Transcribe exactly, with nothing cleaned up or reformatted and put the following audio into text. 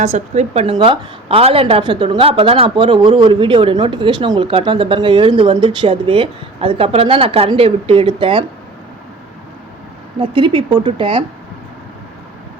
Subscribe பண்ணுங்க, all and option தொடுங்க. அப்போ தான் நான் போகிற ஒரு ஒரு வீடியோவோட நோட்டிஃபிகேஷன் உங்களுக்கு காட்டும். அந்த பாருங்க, எழுந்து வந்துடுச்சு அதுவே. அதுக்கப்புறம் தான் நான் கரண்டியை விட்டு எடுத்தேன். நான் திருப்பி போட்டுட்டேன்.